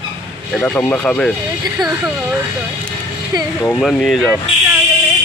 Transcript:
এটা তোমরা খাবে? তোমরা নিয়ে যাও।